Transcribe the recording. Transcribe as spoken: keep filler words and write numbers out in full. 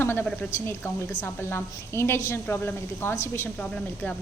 சம்மந்தப்பட்ட பிரச்சனை இருக்குது அவங்களுக்கு சாப்பிட்லாம். இன்டைஜஷன் ப்ராப்ளம் இருக்குது, கான்ஸ்டிபேஷன் ப்ராப்ளம் இருக்குது.